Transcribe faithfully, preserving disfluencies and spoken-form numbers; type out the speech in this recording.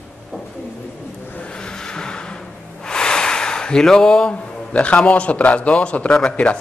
Y luego dejamos otras dos o tres respiraciones.